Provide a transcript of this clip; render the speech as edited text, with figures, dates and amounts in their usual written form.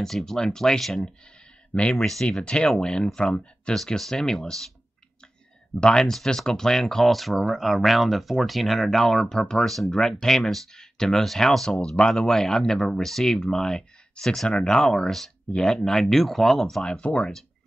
Inflation may receive a tailwind from fiscal stimulus. Biden's fiscal plan calls for around the $1,400 per person direct payments to most households. By the way, I've never received my $600 yet, and I do qualify for it.